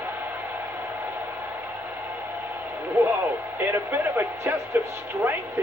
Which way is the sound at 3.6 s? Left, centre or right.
Right.